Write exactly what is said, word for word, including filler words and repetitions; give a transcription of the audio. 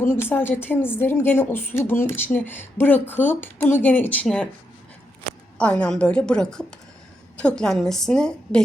Bunu güzelce temizlerim. Gene o suyu bunun içine bırakıp bunu gene içine aynen böyle bırakıp köklenmesini beklerim.